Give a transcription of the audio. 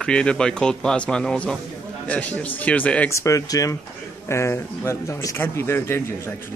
Created by cold plasma and ozone. Yes. So here's the expert, Jim. Well, it can be very dangerous, actually.